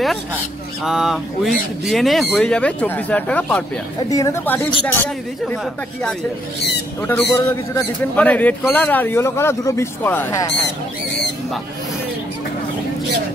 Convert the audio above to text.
Pair with DNA হয়ে যাবে 24,000 টাকা per pair. DNA তো পাঠিয়েছি, দেখা যাক রিপোর্টটা কি আছে, ওটার উপরে তো কিছুটা ডিপেন্ড করে। মানে রেড কালার আর ইয়েলো কালার দুটো মিক্স করা আছে। হ্যাঁ হ্যাঁ। বাহ।